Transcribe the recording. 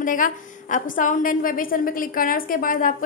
मिलेगा, आपको sound and vibration में क्लिक करना है। उसके बाद आपको